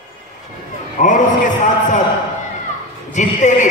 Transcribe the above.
और उसके साथ साथ जितने भी।